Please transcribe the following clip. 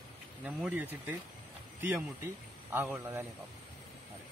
இதை மூடி வச்சுட்டு தீயை மூட்டி ஆக உள்ள வேலையை பார்ப்போம்.